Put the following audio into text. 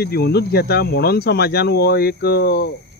दिवनूच घेता म्हणून समाजान हो एक.